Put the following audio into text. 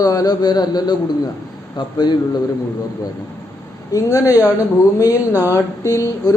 നാലോ പേരല്ലല്ലോ കുടുങ്ങുക, കപ്പലിലുള്ളവർ മുഴുവൻ പോകണം. ഇങ്ങനെയാണ് ഭൂമിയിൽ നാട്ടിൽ ഒരു